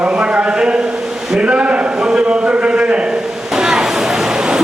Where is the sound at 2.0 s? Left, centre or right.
Centre.